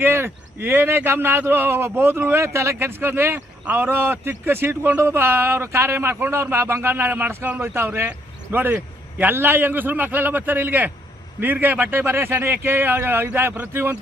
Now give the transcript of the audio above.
ಏನೇ ಗಮನ ಆದರೂ ಹೋದ್ರು ತಲೆ ಕೆಡ್ಸ್ಕೊಂಡ್ರೆ ಅವರು ತಿಕ್ಕ ಸೀಟ್ಕೊಂಡು ಅವರು ಕಾರ್ಯ ಮಾಡ್ಕೊಂಡು ಅವ್ರು ಬಂಗಾರ ಮಾಡಿಸ್ಕೊಂಡು ಹೋಯ್ತಾವ್ರೆ. ನೋಡಿ, ಎಲ್ಲ ಹೆಂಗಸ್ರು ಮಕ್ಕಳೆಲ್ಲ ಬರ್ತಾರೆ ಇಲ್ಲಿಗೆ ನೀರಿಗೆ, ಬಟ್ಟೆ ಬರೆ ಸೆಣೆಯಕ್ಕೆ, ಇದು ಪ್ರತಿಯೊಂದು.